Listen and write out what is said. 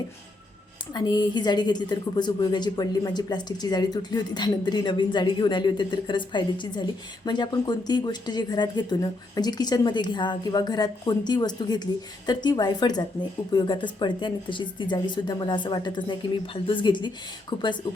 आणि ही जाळी घेतली तर खूपच उपयोगाची पडली. माझी प्लास्टिकची जाळी तुटली होती, त्यानंतर ही नवीन जाळी घेऊन आली होती, तर खरंच फायद्याचीच झाली. म्हणजे आपण कोणतीही गोष्ट जे घरात घेतो ना, म्हणजे किचनमध्ये घ्या किंवा घरात कोणतीही वस्तू घेतली तर ती वायफळ जात नाही, उपयोगातच पडते. आणि तशीच ती जाळीसुद्धा मला असं वाटतच नाही की मी फालतूच घेतली, खूपच.